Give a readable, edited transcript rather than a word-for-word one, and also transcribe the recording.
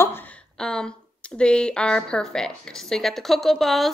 They are perfect. So you got the cocoa balls.